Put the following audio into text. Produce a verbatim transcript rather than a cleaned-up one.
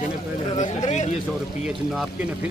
पहले हम इसका T D S और पी एच नाप के ना फिर।